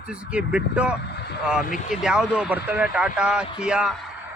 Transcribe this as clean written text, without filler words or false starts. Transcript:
Suzuki ಬಿಟ್ಟು ಮಿಕ್ಕಿದ್ದು ಯಾವುದು ಬರ್ತವೆ, ಟಾಟಾ, ಕಿಯಾ.